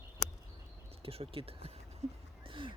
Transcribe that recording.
Тільки що кіт.